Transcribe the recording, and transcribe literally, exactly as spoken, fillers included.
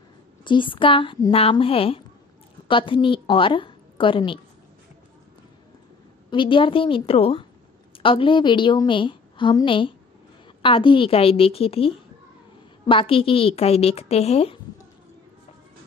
जिसका नाम है कथनी और करनी। विद्यार्थी मित्रों, अगले वीडियो में हमने आधी इकाई देखी थी, बाकी की इकाई देखते हैं।